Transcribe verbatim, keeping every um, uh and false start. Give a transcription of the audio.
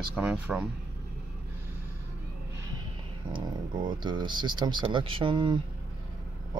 Is coming from. Go to system selection.